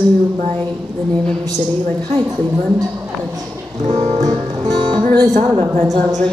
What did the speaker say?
You by the name of your city, like, hi, Cleveland. Like, I never really thought about that until I was like,